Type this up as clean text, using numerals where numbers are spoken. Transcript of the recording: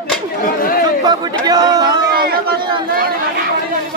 सुक्को गुट गयो।